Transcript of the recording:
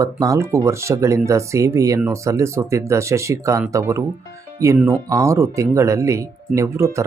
24 ವರ್ಷಗಳಿಂದ ಸೇವೆಯನ್ನು ಸಲ್ಲಿಸುತ್ತಿದ್ದ ಶಶಿಕಾಂತ್ ಅವರು ಇನ್ನು 6 ತಿಂಗಳಲ್ಲಿ ನಿವೃತ್ತರಾಗಲಿದ್ದಾರೆ.